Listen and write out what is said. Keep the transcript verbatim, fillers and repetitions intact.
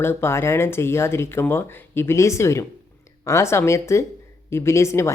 നമ്മൾ പാരായണം ചെയ്യാതിരിക്കുമ്പോൾ ഇബ്ലീസ് വരും. ആ സമയത്ത് ഇബിലീസിന്.